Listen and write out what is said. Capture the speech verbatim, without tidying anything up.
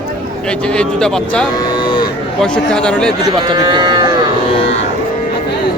এই যে এই দুটা বাচ্চা পঁয়ষট্টি হাজার হলে এই দুটি বাচ্চা বিক্রি হবে।